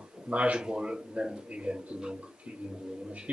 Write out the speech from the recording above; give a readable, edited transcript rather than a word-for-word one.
Másból nem igen tudunk kiindulni. Most.